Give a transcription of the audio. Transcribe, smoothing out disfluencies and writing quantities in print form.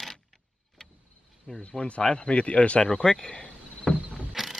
Here's one side. Let me get the other side real quick.